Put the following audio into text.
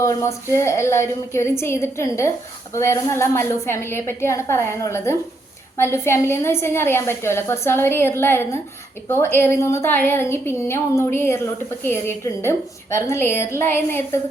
Almost എല്ലാവരും മിക്കവരും ചെയ്തിട്ടുണ്ട്. അപ്പോൾ വേറെ ഒന്നുമല്ല, മല്ലു ഫാമിലിയെ പറ്റിയാണ് പറയാനുള്ളത്. മല്ലു ഫാമിലി എന്ന് വെച്ച് കഴിഞ്ഞാൽ അറിയാൻ പറ്റുമല്ലോ, കുറച്ച് നാൾ അവർ എയറിലായിരുന്നു. ഇപ്പോൾ എയറിൽ നിന്ന് താഴെ ഇറങ്ങി പിന്നെ ഒന്നുകൂടി എയറിലോട്ട് ഇപ്പോൾ കയറിയിട്ടുണ്ട്. വേറെ ഒന്നുമല്ല, എയറിലായ നേരത്തെ.